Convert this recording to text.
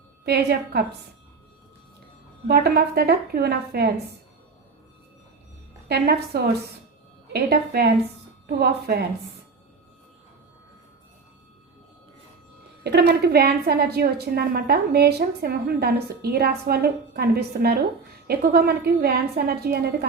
Page of Cups, bottom of the deck Queen of Wands, Ten of Swords, Eight of Wands, Two of Wands. ఇక్కడ మనకి wands energy వచ్చిందనమాట. మేషం, సింహం, ధనుసు ఈ రాశి వాళ్ళు కనిపిస్తున్నారు. ఎక్కువగా మనకి వ్యాన్స్ ఎనర్జీ అనేది.